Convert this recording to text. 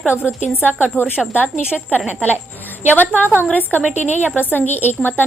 प्रवृत्तींचा कठोर शब्दात निषेध करण्यात आलाय. यवतमाळ काँग्रेस कमिटीने या प्रसंगी एकमताने.